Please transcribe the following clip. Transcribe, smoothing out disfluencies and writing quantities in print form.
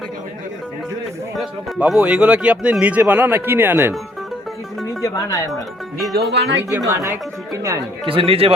বাবু, এগুলো কি আপনি নিজে বানান না কিনে আনেন? কিছু নিজে বানাই আমরা। নিজেও বানাই, নিজে বানাই, কিছু কিনে আনি। কিছু নিজে।